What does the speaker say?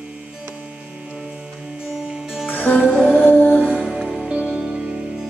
Come.